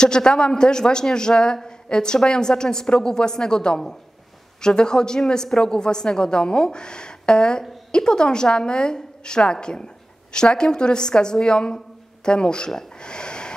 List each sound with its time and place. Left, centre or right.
0.0 s a man's voice: centre